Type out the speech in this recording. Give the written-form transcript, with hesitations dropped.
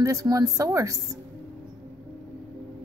This one source.